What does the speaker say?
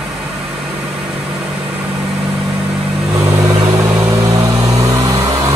(no speech)